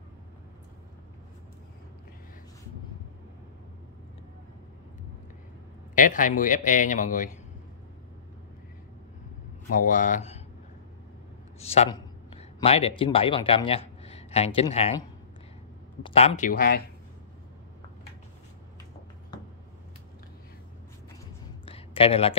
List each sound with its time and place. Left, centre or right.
5.9 s speech: left
9.8 s speech: left
11.6 s speech: left
21.6 s a sound: centre